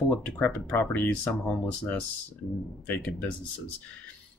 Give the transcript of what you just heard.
Full of decrepit properties, some homelessness, and vacant businesses.